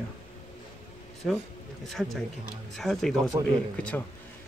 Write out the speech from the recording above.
그래서 이렇게 살짝 이렇게 살짝 넣어서, 예, 그쵸.